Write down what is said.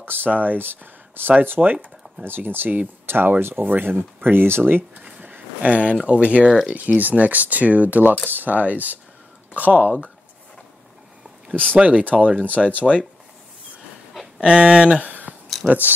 Size Sideswipe. As you can see, towers over him pretty easily. And over here, he's next to deluxe size Cog, who's slightly taller than Sideswipe. And let's